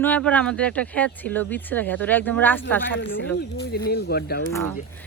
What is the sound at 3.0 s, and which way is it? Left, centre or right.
Speech, left.